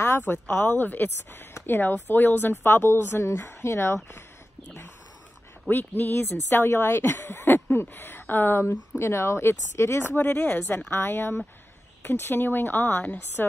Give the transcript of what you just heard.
With all of its, you know, foils and fobbles and, you know, weak knees and cellulite. You know, it is what it is, and I am continuing on. So.